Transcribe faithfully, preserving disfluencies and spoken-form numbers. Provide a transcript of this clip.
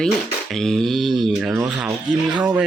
นี่ไดโนเสาร์กินเข้าไป